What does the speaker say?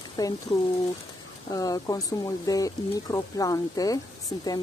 Pentru consumul de microplante. Suntem